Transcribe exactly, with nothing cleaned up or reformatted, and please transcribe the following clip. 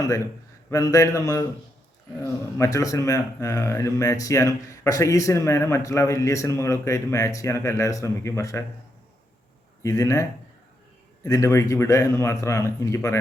എന്തായാലും അപ്പോൾ എന്തായാലും നമ്മൾ മറ്റുള്ള സിനിമ മാച്ച് ചെയ്യാനും, പക്ഷേ ഈ സിനിമേനെ മറ്റുള്ള വലിയ സിനിമകളൊക്കെ ആയിട്ട് മാച്ച് ചെയ്യാനൊക്കെ എല്ലാവരും ശ്രമിക്കും. പക്ഷേ ഇതിനെ ഇതിന്റെ വഴിക്ക് വിടുക എന്ന് മാത്രമാണ് എനിക്ക് പറയാൻ.